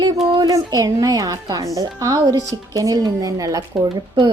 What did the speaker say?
പോലും എണ്ണയാക്കാണ്ട് ആ ഒരു ചിക്കനിൽ നിന്ന് തന്നെയുള്ള കൊഴുപ്പ്